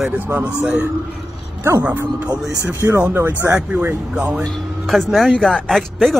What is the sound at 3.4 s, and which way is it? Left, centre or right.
Speech, right.